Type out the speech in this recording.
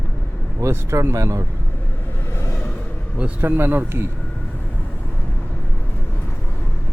Western manor, western manor কি?